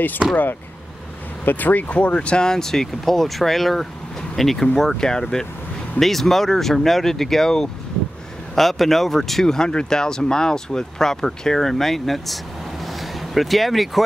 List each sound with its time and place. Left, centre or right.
0.2 s speech: centre
1.4 s speech: left
2.5 s speech: centre
12.8 s vehicle: centre